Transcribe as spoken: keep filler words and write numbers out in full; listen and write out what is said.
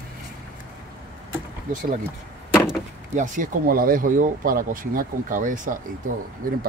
Yo se la quito. Y así es como la dejo yo para cocinar con cabeza y todo. Miren.